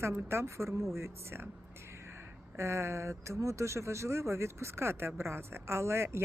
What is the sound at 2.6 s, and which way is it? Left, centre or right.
Speech, right.